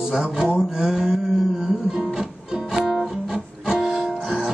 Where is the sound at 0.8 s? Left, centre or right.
Centre.